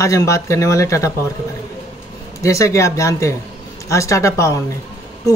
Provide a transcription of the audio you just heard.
आज हम बात करने वाले टाटा पावर के बारे में। जैसा कि आप जानते हैं, आज टाटा पावर ने